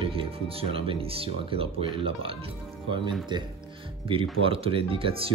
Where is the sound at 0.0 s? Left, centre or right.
Centre.